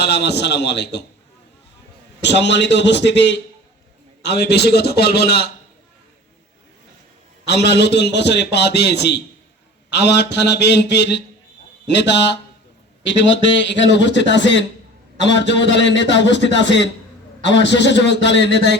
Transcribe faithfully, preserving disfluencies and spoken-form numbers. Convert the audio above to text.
সালাম, আসসালামু আলাইকুম। সম্মানিত উপস্থিতি, আমি বেশি কথা বলবো না। আমরা নতুন বছরে পা দিয়েছি। আমার থানা বিএনপির নেতা ইতিমধ্যে এখানে উপস্থিত আছেন, আমার যুব দলের নেতা উপস্থিত আছেন, আমার স্বেচ্ছাসেবক দলের নেতা।